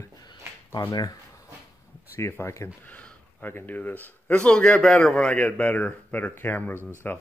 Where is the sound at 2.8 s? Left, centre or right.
Centre.